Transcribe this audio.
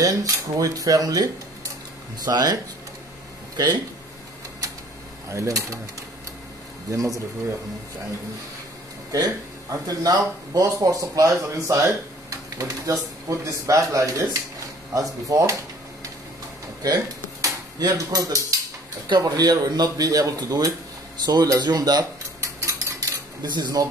Then screw it firmly inside. Okay. هاي دي نظرة شوية. Okay. Until now, both power supplies are inside. We'll just put this back like this as before. Okay. Here, because there's a cover here, we'll not be able to do it, so we'll assume that this is not.